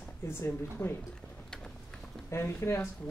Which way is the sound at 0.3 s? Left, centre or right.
Left.